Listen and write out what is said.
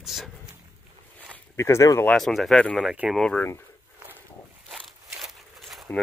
Because they were the last ones I fed, and then I came over and then